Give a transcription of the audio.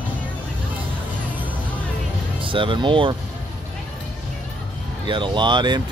Seven more. You got a lot empty.